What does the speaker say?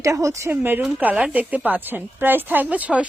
এটা হচ্ছে maroon colour, দেখতে পাচ্ছেন। প্রাইস থাকবে 600।